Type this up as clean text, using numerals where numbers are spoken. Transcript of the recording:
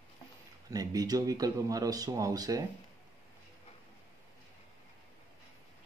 અને બીજો વિકલ્પ મારો શું આવશે?